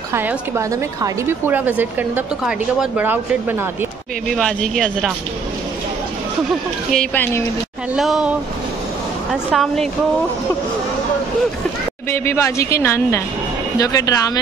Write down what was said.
खाया, उसके बाद हमें खाड़ी भी पूरा विजिट करना था, तो खाड़ी का बहुत बड़ा आउटलेट बना दिया। बेबी बाजी की अजरा यही पहनी हुई थी। हेलो अस्सलाम वालेकुम। बेबी बाजी की नंद है जो कि ड्रामे।